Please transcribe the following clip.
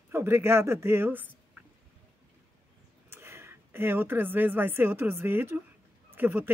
Obrigada, Deus. Outras vezes vai ser outros vídeos que eu vou ter.